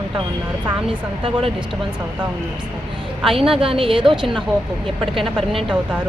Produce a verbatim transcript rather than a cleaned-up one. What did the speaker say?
ఉంటా ఉన్నారు. ఫ్యామిలీస్ అంతా కూడా డిస్టర్బెన్స్ అవుతూ ఉన్నారు సార్. అయినా కానీ ఏదో చిన్న హోప్, ఎప్పటికైనా పర్మనెంట్ అవుతారు.